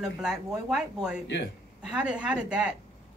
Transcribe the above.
The black boy, white boy. Yeah. How did that?